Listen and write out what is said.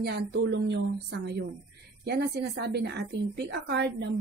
Niya ang tulong nyo sa ngayon. Yan ang sinasabi na ating pick a card number.